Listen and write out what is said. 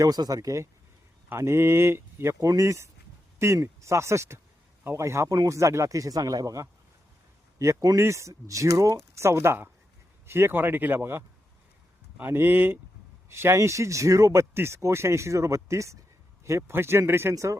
ऊसासारखी आहे. आणि 19-3-66, अहो का, ह्या पण ऊस जाडीला अतिशय चांगला आहे बघा. 19-0-14 ही एक व्हरायटी केली आहे बघा. आणि 86032 को 86032 हे फर्स्ट जनरेशनचं.